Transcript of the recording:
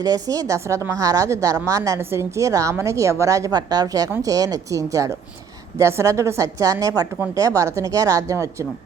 వదిలేసి దశరథ మహారాజు ధర్మాన్ని అనుసరించి రామునికి యవ్వరాజ పట్టాభిషేకం చేయ నిశ్చయించాడు. దశరథుడు సత్యాన్నే పట్టుకుంటే భరతునికే రాజ్యం వచ్చును.